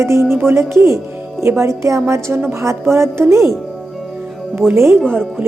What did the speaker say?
দিইনি বলে কি এ বাড়িতে আমার জন্য ভাত বরাদ্দ নেই? বলেই ঘর খুলে।